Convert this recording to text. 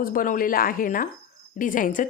बनवलेलं आहे ना डिझाईनचं.